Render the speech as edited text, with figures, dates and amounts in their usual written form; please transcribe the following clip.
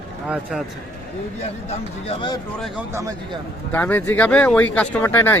আচ্ছা আচ্ছা, দামে জিগাবে, ওই কাস্টমারটাই নাই।